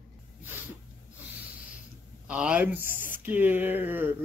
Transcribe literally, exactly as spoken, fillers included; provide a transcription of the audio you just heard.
I'm scared.